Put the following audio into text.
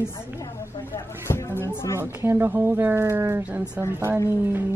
And then some little candle holders and some bunnies.